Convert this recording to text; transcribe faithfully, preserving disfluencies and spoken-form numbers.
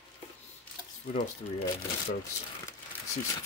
So what else do we have here, folks? I see some